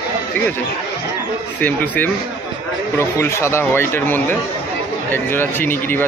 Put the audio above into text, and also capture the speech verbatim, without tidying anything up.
ঠিক আছে, same to same, পুরো ফুল সাদা হোয়াইটের মধ্যে এক জোড়া চিনি গিরিবাজ।